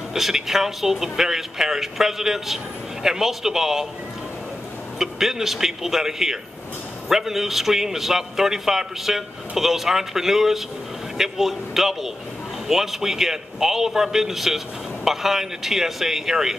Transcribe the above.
The city council, the various parish presidents, and most of all, the business people that are here. Revenue stream is up 35% for those entrepreneurs. It will double once we get all of our businesses behind the TSA area.